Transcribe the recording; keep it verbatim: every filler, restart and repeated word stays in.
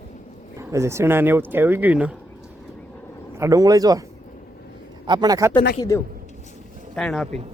હજી શેણા ને એવું ક્યાંય ઉગ્યું ને. આ ડુંગળી જો, આપણા ખાતર નાખી દેવું તાણ આપીને.